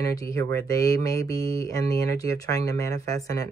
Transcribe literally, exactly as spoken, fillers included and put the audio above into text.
Energy here where they may be in the energy of trying to manifest and it